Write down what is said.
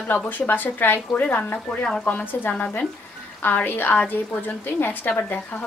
অবশ্যই বাসায় ট্রাই করে রান্না করে আমার কমেন্টসে জানাবেন। আর আজ এই পর্যন্তই, নেক্সট আবার দেখা হবে।